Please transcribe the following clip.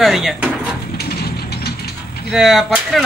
இதை பற்றின.